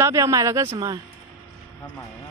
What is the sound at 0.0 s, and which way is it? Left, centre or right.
Speech, centre.